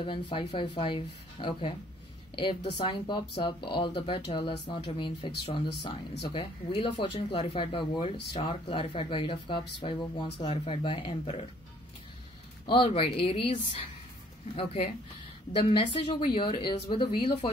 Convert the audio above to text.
555. Okay. If the sign pops up, all the better. Let's not remain fixed on the signs. Okay. Wheel of Fortune clarified by World. Star clarified by Eight of Cups. Five of Wands clarified by Emperor. All right, Aries. Okay. The message over here is with the Wheel of Fortune.